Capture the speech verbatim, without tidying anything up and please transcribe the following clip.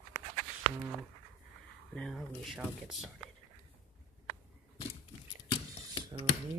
So now we shall get started. So